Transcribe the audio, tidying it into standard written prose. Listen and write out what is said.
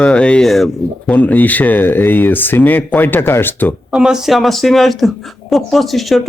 এই ফোন ইসে এই সিমে কয় টাকা আসতো? আমার সিমে আসতো 2500।